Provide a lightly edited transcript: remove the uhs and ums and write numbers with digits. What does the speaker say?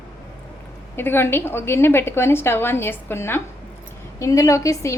ఇదిగోండి, ఒక గిన్నె పెట్టుకొని స్టవ్ ఆన్ చేసుకున్నా. ఇందులోకి.